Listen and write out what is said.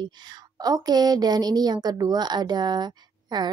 Oke, dan ini yang kedua ada.